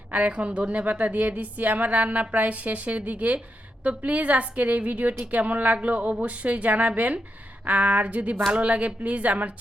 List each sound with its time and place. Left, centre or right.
0.1 s a woman's voice: right